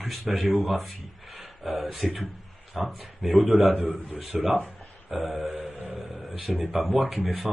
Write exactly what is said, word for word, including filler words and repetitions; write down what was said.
Plus ma géographie. Euh, c'est tout. Hein. Mais au-delà de, de cela, euh, ce n'est pas moi qui mets fin.